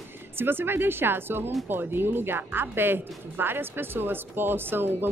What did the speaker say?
Se você vai deixar a sua HomePod em um lugar aberto, que várias pessoas possam,